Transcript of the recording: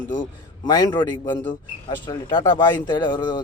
Main ರೋಡಿಗೆ ಬಂದು ಅಷ್ಟರಲ್ಲಿ ಟಾಟಾ ಬಾಯ್ ಅಂತ ಹೇಳಿ ಅವರು.